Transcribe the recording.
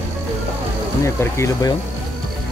Ano yun, per kilo ba yun?